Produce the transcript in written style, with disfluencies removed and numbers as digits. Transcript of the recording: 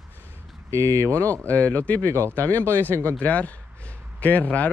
Y bueno, lo típico, también podéis encontrar, que es raro.